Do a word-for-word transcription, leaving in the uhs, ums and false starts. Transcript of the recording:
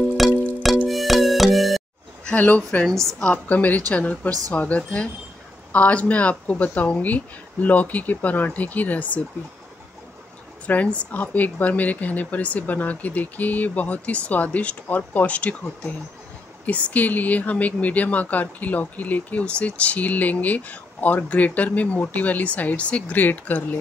Hello friends, आपका मेरे channel पर स्वागत है। आज मैं आपको बताऊंगी लौकी के पराठे की रेसिपी। फ्रेंड्स, आप एक बार मेरे कहने पर इसे बना के देखिए, ये बहुत ही स्वादिष्ट और पौष्टिक होते हैं। इसके लिए हम एक मीडियम आकार की लौकी लेके उसे छील लेंगे और ग्रेटर में मोटी वाली साइड से ग्रेट कर लेंगे।